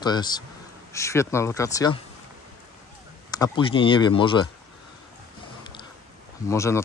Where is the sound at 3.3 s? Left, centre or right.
Centre.